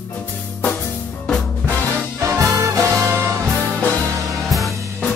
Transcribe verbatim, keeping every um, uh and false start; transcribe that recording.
(no speech)